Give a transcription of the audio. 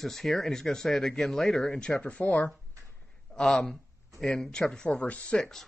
Here, and he's going to say it again later in chapter 4, verse 6.